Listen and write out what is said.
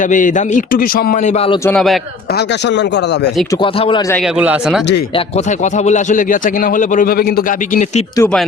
এই দাম একটু কি সম্মানী বা আলোচনা বা হালকা সম্মান করা যাবে। একটু কথা বলার জায়গাগুলো আছে না? জি। এক কথায় কথা বলে আসলে বেচা কিনা হলে পরে ওইভাবে কিন্তু গাভী কিনে তৃপ্তিও পায়।